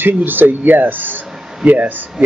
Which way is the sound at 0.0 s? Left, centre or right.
Right.